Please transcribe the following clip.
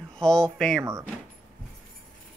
Hall of Famer.